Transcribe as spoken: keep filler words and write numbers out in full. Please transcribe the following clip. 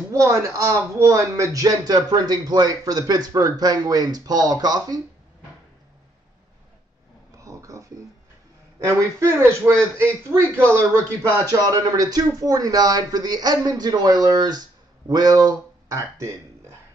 One of one magenta printing plate for the Pittsburgh Penguins, Paul Coffey. Paul Coffey. And we finish with a three-color rookie patch auto number to two forty-nine for the Edmonton Oilers, Will Acton.